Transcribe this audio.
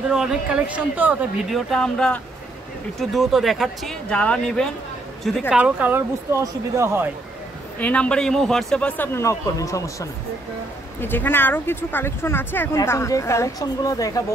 অনেক কালেকশন তো, তাই ভিডিওটা আমরা একটু দ্রুত দেখাচ্ছি। যারা নেবেন, যদি কারো কালার বুঝতে অসুবিধা হয়, এই নাম্বারে ইমো হোয়াটসঅ্যাপ আছে, আপনি নক করবেন, সমস্যা নেই। যেখানে আরো কিছু কালেকশন আছে। এখন যে কালেকশনগুলো দেখাবো।